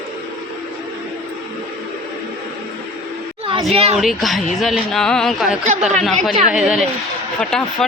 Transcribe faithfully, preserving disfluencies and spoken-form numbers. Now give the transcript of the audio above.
आज एवढी घाई झाली ना, काय खतरनाक वाली घाई झाली. फटाफट.